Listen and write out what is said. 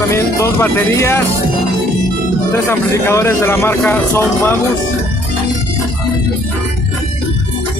También dos baterías, tres amplificadores de la marca Sound Magus.